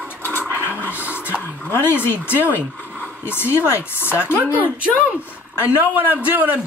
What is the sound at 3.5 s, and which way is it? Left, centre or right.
Speech, right.